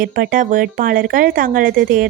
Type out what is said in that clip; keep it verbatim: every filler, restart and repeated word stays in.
மேற்பட்ட வேட்பாளர்கள் தங்களது தேர்தல்.